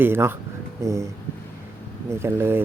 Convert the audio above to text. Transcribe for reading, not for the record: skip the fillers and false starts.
เนาะนี่ นี่กันเลย